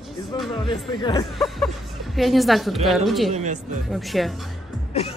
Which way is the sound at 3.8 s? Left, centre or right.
Centre.